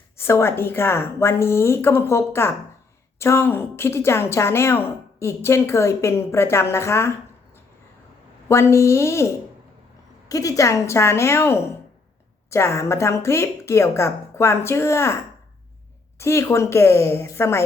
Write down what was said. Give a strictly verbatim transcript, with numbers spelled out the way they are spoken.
สวัสดีค่ะ วันนี้ก็มาพบกับช่องคิตติจังชาแนลอีกเช่นเคยเป็นประจำนะคะ วันนี้คิตติจังชาแนลจะมาทำคลิปเกี่ยวกับความเชื่อ ที่คนแก่สมัย